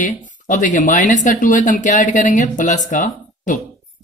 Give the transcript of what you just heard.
अब देखिए माइनस का 2 है तो हम क्या ऐड करेंगे, प्लस का 2।